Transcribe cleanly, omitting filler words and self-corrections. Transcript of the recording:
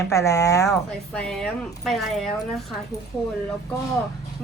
ไปแล้ว ใส่แฟ้มไปแล้วนะคะทุกคนแล้วก็